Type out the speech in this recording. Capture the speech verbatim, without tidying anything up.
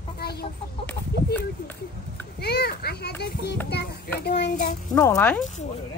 No, you feed it. You feed it with me too. No, I had to keep the other one the. No, like.